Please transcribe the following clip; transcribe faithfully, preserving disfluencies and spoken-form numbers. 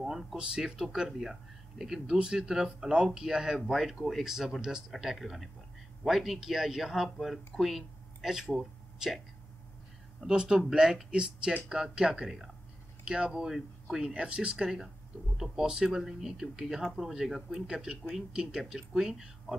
Pawn को save तो कर लिया, लेकिन दूसरी तरफ अलाउ किया है वाइट को एक ज़बरदस्त अटैक लगाने पर। वाइट ने किया यहाँ पर queen H four check. दोस्तों ब्लैक इस चेक का क्या करेगा? क्या वो queen F six करेगा? तो वो तो पॉसिबल नहीं है, क्योंकि यहाँ पर हो जाएगा queen capture queen, king capture queen और।